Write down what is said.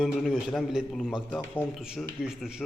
Ömrünü gösteren bir led bulunmakta. Home tuşu, güç tuşu.